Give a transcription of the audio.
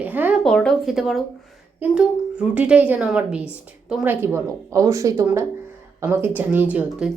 হ্যাঁ, পরোটাও খেতে পারো, কিন্তু রুটিটাই যেন আমার বেস্ট। তোমরা কি বলো? অবশ্যই তোমরা আমাকে জানিয়ে যেও। তো।